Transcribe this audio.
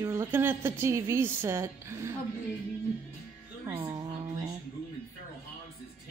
You were looking at the TV set. Oh, baby. Aww.